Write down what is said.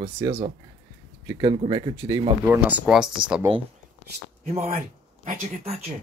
Vocês, ó, explicando como é que eu tirei uma dor nas costas, tá bom? Himawari, vai, Tiki-Tati.